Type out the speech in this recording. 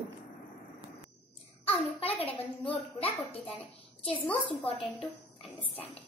ಅವನು ಕೆಳಗಡೆ ಒಂದು ನೋಟ್ ಕೂಡ ಕೊಟ್ಟಿದ್ದಾನೆ, which is most important to understand.